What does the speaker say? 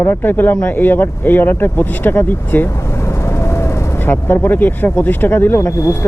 অর্ডারটাই পেলাম না, এই অর্ডারটায় 25 টাকা দিচ্ছে। 7টার পরে কি এক্সট্রা 25 টাকা দিল নাকি বুঝতে।